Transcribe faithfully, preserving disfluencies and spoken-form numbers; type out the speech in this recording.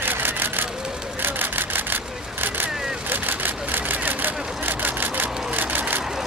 그래서 그 첫째 날 못 보셔서 실물 영접을 못 하셨던 분들이.